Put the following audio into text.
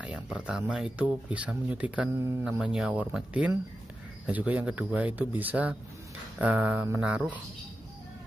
Yang pertama itu bisa menyuntikkan namanya Wormectin, dan juga yang kedua itu bisa menaruh